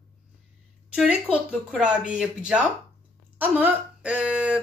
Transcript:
Çörek otlu kurabiye yapacağım. Ama